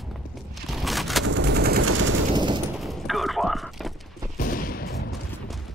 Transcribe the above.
Good one.